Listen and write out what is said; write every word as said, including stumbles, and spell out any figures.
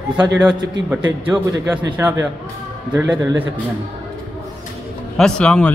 गुस्सा जेह्ड़ा चुक्की बट्टे जो कुछ अग्गें उसने छना पिया दड़ले दड़ले से पिया। अस्सलाम।